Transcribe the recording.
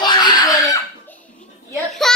We did it. Yep.